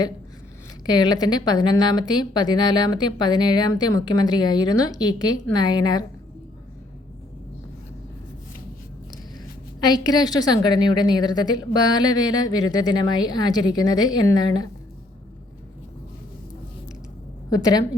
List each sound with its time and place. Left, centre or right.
0.9 s a woman's voice: centre
9.8 s a woman's voice: centre
17.5 s a woman's voice: centre